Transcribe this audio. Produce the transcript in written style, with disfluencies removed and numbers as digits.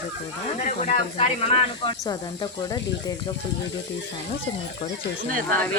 కూడా. అందరూ కూడా ఒకసారి మమ అనుకోండి. సో అదంతా కూడా డీటెయిల్గా ఫుల్ వీడియో తీసాను. సో మీరు కూడా చూసేయండి.